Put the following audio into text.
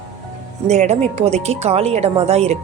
இந்த இடம் இப்போதைக்கு காலி இடமாக தான் இருக்குது.